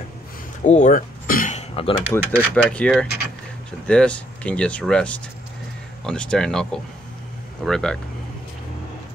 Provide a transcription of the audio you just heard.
Or I'm gonna put this back here so this can just rest on the steering knuckle. I'll be right back.